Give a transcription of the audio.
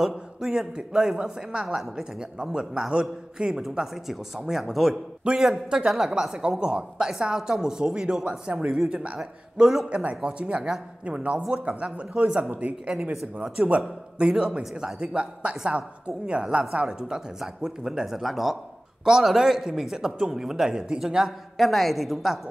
Tuy nhiên thì đây vẫn sẽ mang lại một cái trải nghiệm nó mượt mà hơn khi mà chúng ta sẽ chỉ có 60 Hz mà thôi. Tuy nhiên chắc chắn là các bạn sẽ có một câu hỏi, tại sao trong một số video các bạn xem review trên mạng ấy, đôi lúc em này có 90 Hz nhá, nhưng mà nó vuốt cảm giác vẫn hơi dần một tí, cái animation của nó chưa mượt. Tí nữa mình sẽ giải thích bạn tại sao cũng như là làm sao để chúng ta có thể giải quyết cái vấn đề giật lag đó. Còn ở đây thì mình sẽ tập trung vào cái vấn đề hiển thị trước nhá. Em này thì chúng ta cũng